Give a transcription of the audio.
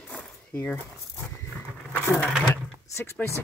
Here, I've got 6x6.